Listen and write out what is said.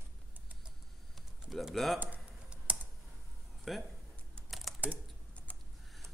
Blabla. Parfait. Good.